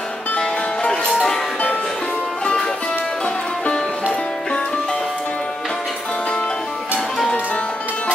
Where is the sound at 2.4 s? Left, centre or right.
Centre.